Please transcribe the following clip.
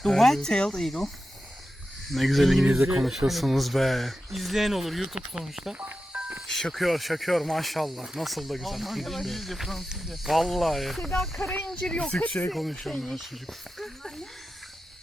The white-tailed eagle. Ne güzel İngilizce konuşuyorsunuz be. İzleyen olur YouTube sonuçta. Şakıyor şakıyor maşallah. Nasıl da güzel konuşuyor. İngilizce, Fransızca. Vallahi. Seda kara incir yok. Türkçe konuşuyorum ya çocuk.